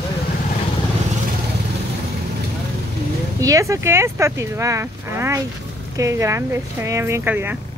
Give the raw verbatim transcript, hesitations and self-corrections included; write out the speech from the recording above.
¿Y eso qué es, Totis? Va. Ay, qué grande, se ve bien calidad.